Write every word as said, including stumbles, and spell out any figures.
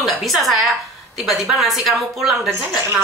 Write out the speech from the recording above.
Nggak bisa saya tiba-tiba ngasih kamu pulang dan saya nggak kenal.